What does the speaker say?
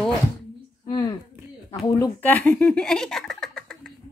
Nahulog ka.